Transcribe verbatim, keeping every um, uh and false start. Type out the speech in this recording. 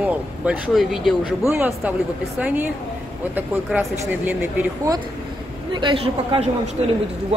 Большое видео уже было, оставлю в описании. Вот такой красочный длинный переход. Ну и, конечно же, покажем вам что-нибудь в Дубае.